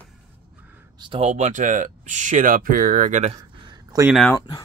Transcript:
Just a whole bunch of shit up here I gotta clean out.